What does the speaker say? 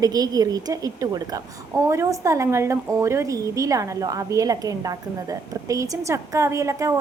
നെടുകെ കീറിയിട്ട് ഇട്ട് കൊടുക്കാം. ഓരോ സ്ഥലങ്ങളിലും ഓരോ രീതിയിലാണല്ലോ അവിയലൊക്കെ ഉണ്ടാക്കുന്നത്. പ്രത്യേകിച്ചും ചക്ക അവിയലൊക്കെ.